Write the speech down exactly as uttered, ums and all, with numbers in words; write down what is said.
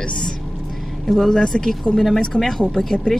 Eu vou usar essa aqui que combina mais com a minha roupa, que é pretinha.